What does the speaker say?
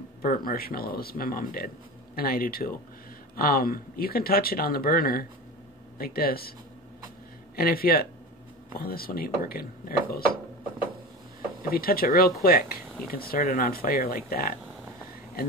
Burnt marshmallows. My mom did. And I do too. You can touch it on the burner like this. And if you, well, this one ain't working. There it goes. If you touch it real quick, you can start it on fire like that. And